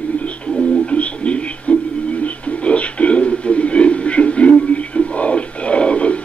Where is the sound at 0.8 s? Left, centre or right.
Left.